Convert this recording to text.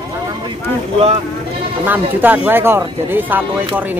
6 juta 2 ekor. Jadi satu ekor ini.